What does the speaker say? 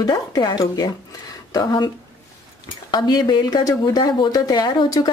गूदा तैयार हो गया। तो हम अब ये बेल का जो गूदा है वो तो तैयार हो चुका।